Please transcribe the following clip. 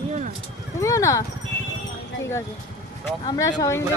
তুমিও না? ঠিক আছে, আমরা সবাই মিলে।